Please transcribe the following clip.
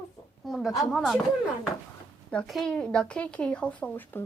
나 지금 하면 안 돼. 치고는 아니야. 나 KK 하우스 하고 싶은데.